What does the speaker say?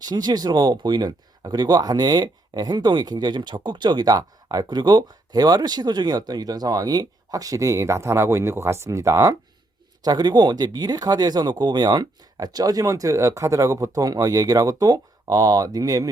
진실스러워 보이는, 그리고 아내의 행동이 굉장히 좀 적극적이다. 그리고 대화를 시도 중인 어떤 이런 상황이 확실히 나타나고 있는 것 같습니다. 자, 그리고 이제 미래 카드에서 놓고 보면 저지먼트 카드라고 보통 얘기를 하고 또 닉네임은